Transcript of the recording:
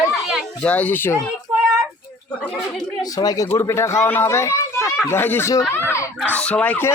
জয় যিশু। সবাইকে গুড় পিঠা খাওয়ানো হবে। জয় যিশু সবাইকে।